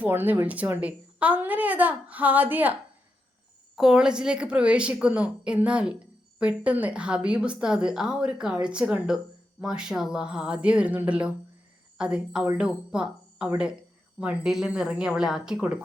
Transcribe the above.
ഫോണിൽ നിന്ന് വിളിച്ചോണ്ടി. അങ്ങനെ ഏതാ ഹാദിയ കോളേജിലേക്ക് പ്രവേശിക്കുന്നു. എന്നാൽ പെട്ടെന്ന് ഹബീബ് ഉസ്താദ് ആ ഒരു കാഴ്ച കണ്ടു. മാഷാ അല്ലാ, ഹാദിയ വരുന്നുണ്ടല്ലോ. അതെ, അവളുടെ ഉപ്പ അവിടെ വണ്ടിയിൽ നിന്ന് ഇറങ്ങി അവളെ ആക്കി കൊടുക്കും.